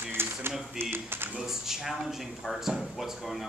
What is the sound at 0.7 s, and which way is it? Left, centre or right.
Speech, right.